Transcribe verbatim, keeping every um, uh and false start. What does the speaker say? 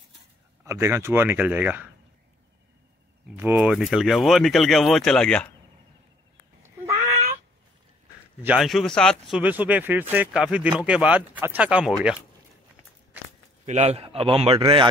अब देखना चूहा निकल जाएगा। वो निकल गया, वो निकल गया, वो चला गया। बाय। जानशु के साथ सुबह सुबह फिर से काफ़ी दिनों के बाद अच्छा काम हो गया। फिलहाल अब हम बढ़ रहे हैं।